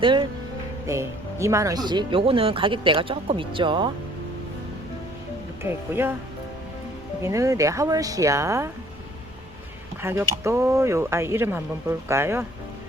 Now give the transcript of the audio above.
네, 2만원씩. 요거는 가격대가 조금 있죠. 이렇게 있고요. 여기는 네, 하월시아. 가격도 요 아이 이름 한번 볼까요?